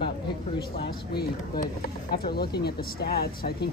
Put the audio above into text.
About Pickruth last week, but after looking at the stats, I think